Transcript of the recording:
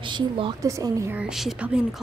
She locked us in here. She's probably gonna call.